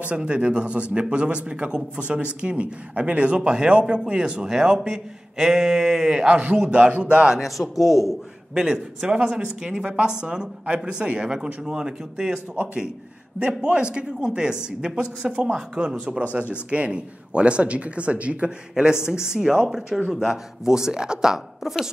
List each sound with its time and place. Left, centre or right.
0.0 s a man's voice: right
7.3 s a man's voice: centre